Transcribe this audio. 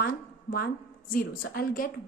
1 1 0. So I'll get